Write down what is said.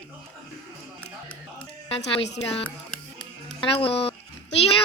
잘하고 있습니다. 잘하고.